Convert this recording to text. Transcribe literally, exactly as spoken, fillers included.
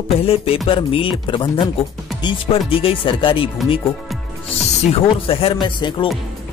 पहले पेपर मिल प्रबंधन को लीज पर दी गई सरकारी भूमि को सीहोर शहर में सैकड़ों।